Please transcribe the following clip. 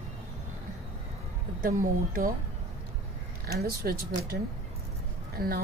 With the motor and the switch button. And now